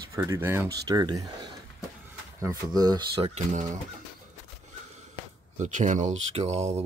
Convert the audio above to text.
It's pretty damn sturdy. And for this, I can, the channels go all the